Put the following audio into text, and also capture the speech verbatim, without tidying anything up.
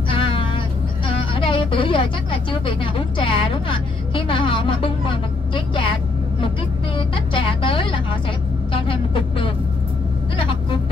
À, à, ở đây bữa giờ chắc là chưa vị nào uống trà đúng không ạ? Khi mà họ mà bưng mà một chén trà, một cái tách trà tới là họ sẽ cho thêm một cục đường, tức là họ cục.